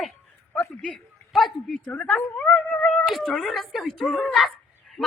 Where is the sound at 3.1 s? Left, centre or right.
Centre.